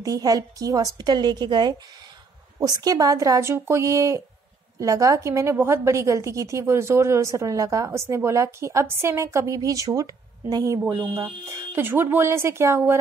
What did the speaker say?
दी, help की, hospital लेके गए। उसके बाद राजू को ये लगा कि मैंने बहुत बड़ी गलती की थी। वो ज़ोर ज़ोर से रोने लगा। उसने बोला कि अब से मैं कभी भी झूठ नहीं बोलूँगा। तो झूठ बोलने से क्या हुआ?